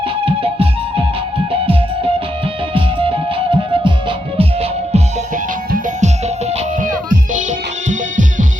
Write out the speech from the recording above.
(no speech)